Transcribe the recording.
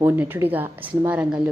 ఓ నటుడిగా సినిమా రంగంలో.